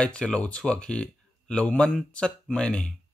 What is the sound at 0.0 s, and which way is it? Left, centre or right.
Speech, centre.